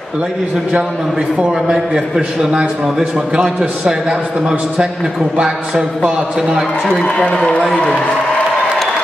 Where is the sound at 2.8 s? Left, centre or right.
Centre.